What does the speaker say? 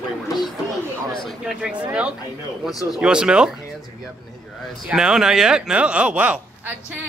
Way worse, honestly. You want to drink some milk? Once those You want some milk? Hands, if you happen to hit your eyes. Yeah. No, not yet. No? Oh, wow.